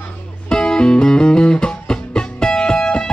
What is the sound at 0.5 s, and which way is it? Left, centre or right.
Music, centre.